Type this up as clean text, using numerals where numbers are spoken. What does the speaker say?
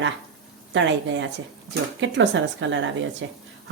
તળાઈ ગયા છે. જો, કેટલો સરસ કલર આવ્યો છે.